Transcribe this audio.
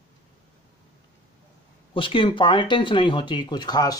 उसकी इम्पॉर्टेंस नहीं होती कुछ खास।